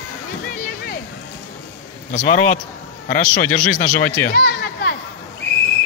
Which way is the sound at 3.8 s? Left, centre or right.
Left.